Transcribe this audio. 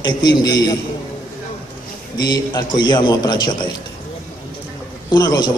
E quindi vi accogliamo a braccia aperte. Una cosa.